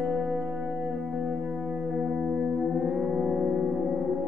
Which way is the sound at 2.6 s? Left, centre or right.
Centre.